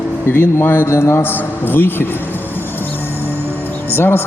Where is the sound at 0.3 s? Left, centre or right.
Left.